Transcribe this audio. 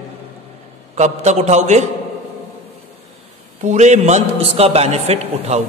कब तक उठाओगे? पूरे मंथ उसका बेनिफिट उठाओगे।